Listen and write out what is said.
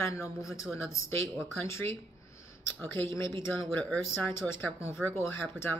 Planning on moving to another state or country. Okay, you may be dealing with an earth sign, Taurus, Capricorn, Virgo, or have predominant.